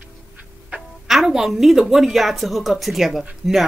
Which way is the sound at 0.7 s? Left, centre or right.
Centre.